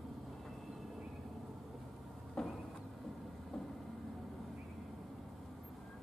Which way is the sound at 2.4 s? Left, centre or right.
Centre.